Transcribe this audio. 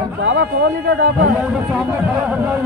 बाबा कौन का।